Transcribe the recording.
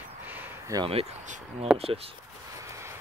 Yeah, mate, let's fucking launch this.